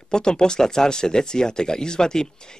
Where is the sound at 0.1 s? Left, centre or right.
Left.